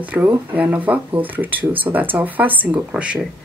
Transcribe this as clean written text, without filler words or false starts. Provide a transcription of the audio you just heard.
Through, yarn over, pull through 2. So that's our first single crochet.